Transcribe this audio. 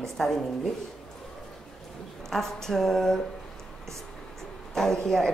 Studying English. After study here.